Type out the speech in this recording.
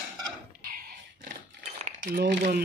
Lobam.